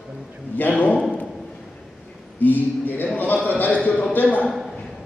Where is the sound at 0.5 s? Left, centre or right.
Left.